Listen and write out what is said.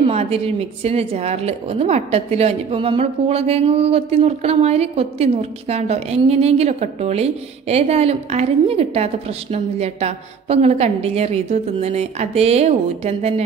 മാതിരി മിക്സിന്റെ ജാറിൽ ഒന്ന് വട്ടത്തിലോ ഇപ്പം നമ്മൾ പൂളക്കിഴങ്ങ് കൊത്തി നുറുക്കണ മാതിരി കൊത്തി നുറുക്കിക്കാണ്ടോ എങ്ങനെയെങ്കിലുമൊക്കെ ഇട്ടോളി. ഏതായാലും അരഞ്ഞു കിട്ടാത്ത പ്രശ്നമൊന്നുമില്ല കേട്ടോ. അപ്പം നിങ്ങൾ കണ്ടില്ലേ റീതു തിന്നണ് അതേ ഊറ്റം തന്നെ.